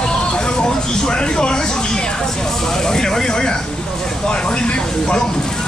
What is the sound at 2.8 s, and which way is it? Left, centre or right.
Speech, centre.